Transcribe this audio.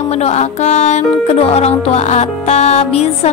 Mendoakan kedua orang tua Atta bisa